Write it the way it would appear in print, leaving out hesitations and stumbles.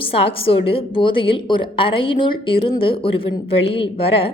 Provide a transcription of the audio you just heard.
சாக்ஸோடு போதையில் ஒரு அறையினுள் இருந்து ஒருவன் வெளியில் வர.